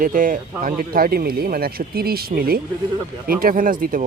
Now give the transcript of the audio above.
যেতে 130 মিলি, মানে 130 মিলি ইন্ট্রাভেনাস দিতে।